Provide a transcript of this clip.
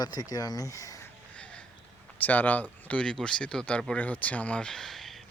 থেকে আমি চারা তৈরি করছি। তো তারপরে হচ্ছে আমার।